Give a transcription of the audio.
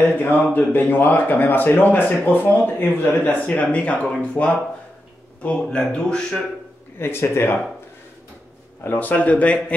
Grande baignoire, quand même assez longue, assez profonde, et vous avez de la céramique encore une fois pour la douche, etc. Alors, salle de bain.